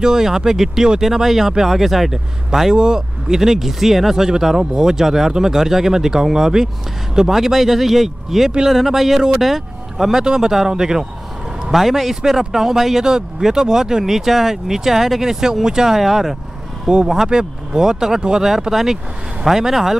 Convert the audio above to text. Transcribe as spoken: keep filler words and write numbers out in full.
जो यहाँ पे गिट्टी होती है ना भाई, यहाँ पे आगे साइड भाई, वो इतनी घिसी है ना, सच बता रहा हूँ बहुत ज़्यादा यार। तो मैं घर जाके मैं दिखाऊंगा अभी। तो बाकी भाई जैसे ये ये पिलर है ना भाई, ये रोड है, अब मैं तुम्हें बता रहा हूँ, देख रहा हूँ भाई मैं इस पर रपटा हूँ भाई। ये तो ये तो बहुत नीचा है, नीचा है, लेकिन इससे ऊंचा है यार। वो वहाँ पे बहुत तगड़ा ठोका था यार, पता नहीं भाई मैंने हल्का।